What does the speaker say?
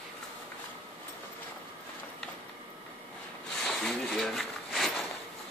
Feed it in.